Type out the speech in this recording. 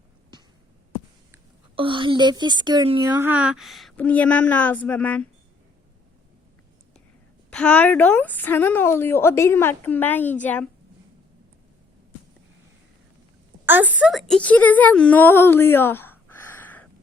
Oh, nefis görünüyor ha. Bunu yemem lazım hemen. Pardon, sana ne oluyor? O benim hakkım, ben yiyeceğim. Asıl ikinize ne oluyor?